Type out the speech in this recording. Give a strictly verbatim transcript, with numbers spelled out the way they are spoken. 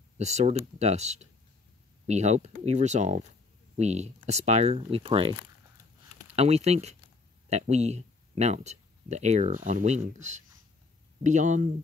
the sordid dust. We hope, we resolve, we aspire, we pray, and we think that we mount the air on wings beyond.